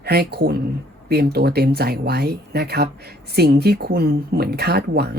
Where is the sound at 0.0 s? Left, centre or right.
Right.